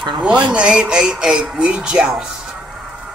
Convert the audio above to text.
1-888-WE-JOUST.